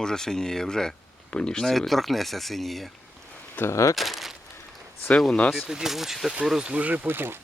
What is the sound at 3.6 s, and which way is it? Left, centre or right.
Speech, left.